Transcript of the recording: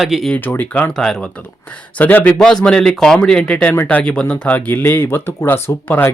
ಈ ಜೋಡಿ ಕಾಣ್ತಾ ಇರುವಂತದ್ದು. ಸದ್ಯ ಬಿಗ್ ಬಾಸ್ ಮನೆಯಲ್ಲಿ ಕಾಮಿಡಿ ಎಂಟರ್ಟೈನ್ಮೆಂಟ್ ಆಗಿ ಬಂದಂತಹ ಗಿಲ್ಲಿ ಇವತ್ತು ಕೂಡ ಸೂಪರ್ ಆಗಿ.